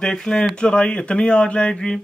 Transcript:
देख लें चौड़ाई इतनी आ जाएगी।